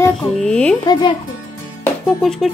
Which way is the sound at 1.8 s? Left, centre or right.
Centre.